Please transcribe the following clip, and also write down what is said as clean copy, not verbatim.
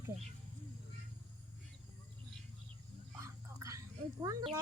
ওই কোন?